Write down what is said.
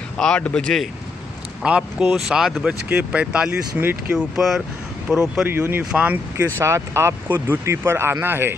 8 बजे आपको 7:45 के ऊपर प्रॉपर यूनिफॉर्म के साथ आपको ड्यूटी पर आना है।